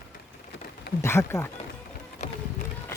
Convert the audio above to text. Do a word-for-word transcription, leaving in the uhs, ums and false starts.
Dhaka.